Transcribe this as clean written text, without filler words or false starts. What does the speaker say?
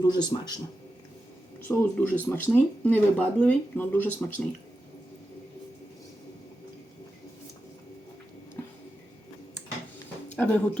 Дуже смачно. Соус дуже смачний, невибагливий, але дуже смачний. А ви готуєте?